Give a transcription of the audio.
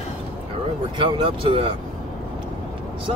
All right, we're coming up to the